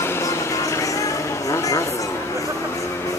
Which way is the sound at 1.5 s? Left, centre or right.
Left.